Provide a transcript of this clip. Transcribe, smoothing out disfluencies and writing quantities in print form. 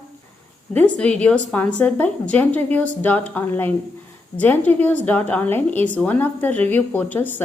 This video sponsored by genreviews.online. Genreviews.online is one of the review portal